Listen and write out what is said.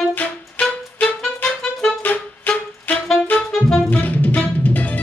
(no speech)